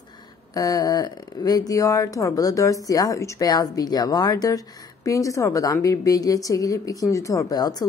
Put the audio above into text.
Ve diğer torbada 4 siyah 3 beyaz bilye vardır. Birinci torbadan bir bilye çekilip ikinci torbaya atılır.